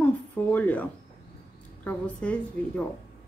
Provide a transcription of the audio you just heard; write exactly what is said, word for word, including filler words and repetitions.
Uma folha pra vocês verem, ó.